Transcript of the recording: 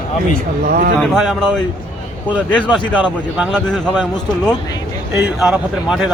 এই জন্য ভাই আমরা ওই পুরো দেশবাসী দাঁড়াবো যে বাংলাদেশের সবাই সমস্ত লোক এই আরাফাতের মাঠে।